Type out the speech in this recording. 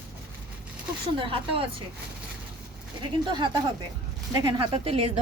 খুব সুন্দর হাতাও আছে, এটা কিন্তু হাতা হবে। দেখেন হাতাতে লেস।